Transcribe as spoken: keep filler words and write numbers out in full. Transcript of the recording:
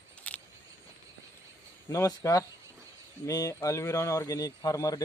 नमस्कार, मी अल्विरॉन organic farmer.